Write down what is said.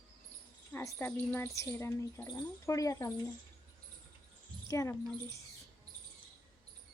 આસ્તા બીમાર છે, હેરાન નહીં કરવાનું. થોડી વાર રમીએ. ક્યાં રમવા જઈશ?